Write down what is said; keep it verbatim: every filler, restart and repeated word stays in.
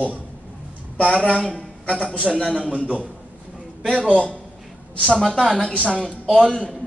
Parang katapusan na ng mundo. Pero sa mata ng isang all